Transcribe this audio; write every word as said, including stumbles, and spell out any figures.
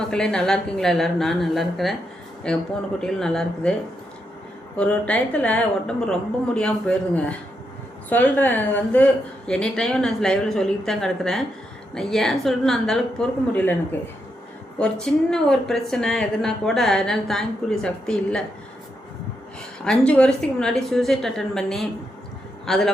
மக்களே, நல்லா இருக்கீங்களா எல்லோரும்? நான் நல்லா இருக்கிறேன். எங்கள் பூனை குட்டிகளும் நல்லா இருக்குது. ஒரு ஒரு டயத்தில் உடம்பு ரொம்ப முடியாமல் போயிடுதுங்க. சொல்கிறேன் வந்து எனி டைம் நான் லைவில் சொல்லிட்டு தான் கிடக்குறேன். நான் ஏன் சொல்கிறேன்னு அந்த அளவுக்கு பொறுக்க முடியல எனக்கு. ஒரு சின்ன ஒரு பிரச்சனை எதுனா கூட என்னால் தாங்கிக்கூடிய சக்தி இல்லை. அஞ்சு வருஷத்துக்கு முன்னாடி சூசைட் அட்டன் பண்ணி அதில்.